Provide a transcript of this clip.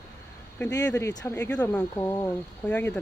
근데 얘들이 참 애교도 많고 고양이들.